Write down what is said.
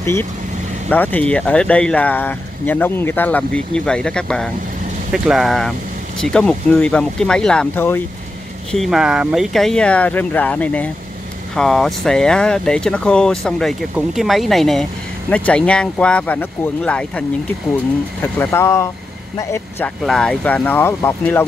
Tiếp đó thì ở đây là nhà nông người ta làm việc như vậy đó các bạn, tức là chỉ có một người và một cái máy làm thôi. Khi mà mấy cái rơm rạ này nè, họ sẽ để cho nó khô, xong rồi cũng cái máy này nè, nó chạy ngang qua và nó cuộn lại thành những cái cuộn thật là to, nó ép chặt lại và nó bọc ni lông.